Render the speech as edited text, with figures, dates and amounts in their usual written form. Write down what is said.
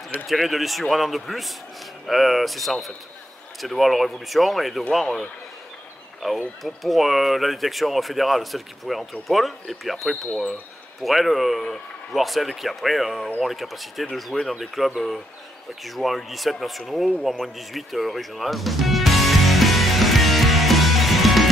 L'intérêt de les suivre un an de plus, c'est ça en fait. C'est de voir leur évolution et de voir pour la détection fédérale, celles qui pourraient rentrer au pôle, et puis après pour elles, voir celles qui après auront les capacités de jouer dans des clubs qui jouent en U17 nationaux ou en moins de 18 régional.